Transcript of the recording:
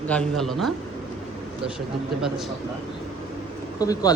গাভী ভালো না? দর্শক দেখতে পাচ্ছি খুবই।